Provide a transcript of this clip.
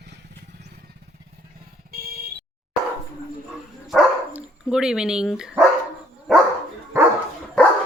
Good evening.